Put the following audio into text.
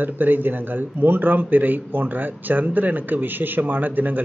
வளர்பிறை தினங்கள், மூன்றாம் பிறை போன்ற சந்திரனுக்கு விசேஷமான தினங்கள்.